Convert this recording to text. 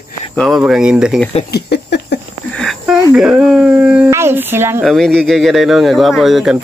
Gwapo pa kang Inday nga. Aga. Ay, silang. Amin gigay no nga gwapo kan.